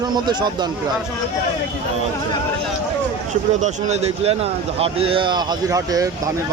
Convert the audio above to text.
মধ্যে সব ধান প্রায়। আচ্ছা, সুপ্রিয় দর্শক দেখলেন হাটে হাজিরহাটের ধানের।